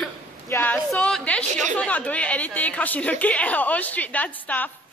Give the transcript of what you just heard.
Yeah, so then she also not doing anything because she looking at her own street dance stuff.